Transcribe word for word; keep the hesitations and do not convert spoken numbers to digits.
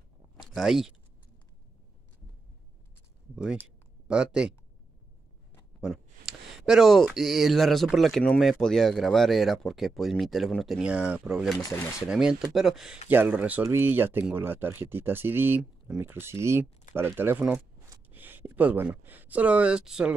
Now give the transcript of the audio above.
Ahí. Uy, apágate. Bueno. Pero eh, la razón por la que no me podía grabar era porque pues mi teléfono tenía problemas de almacenamiento, pero ya lo resolví, ya tengo la tarjetita C D, la micro C D para el teléfono. Y pues bueno, solo esto es algo.